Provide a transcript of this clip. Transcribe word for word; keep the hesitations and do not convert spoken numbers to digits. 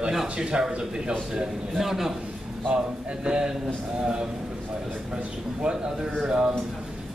No. Like the two towers of the Hilton, you know? No, no. Um, and then, um, what was my other question? What other, um,